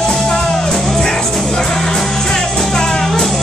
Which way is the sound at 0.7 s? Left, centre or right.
Centre.